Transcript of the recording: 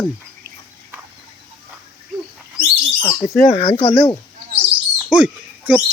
อ่ะไปซื้ออาหารก่อนเร็ว อุ้ยเกือบ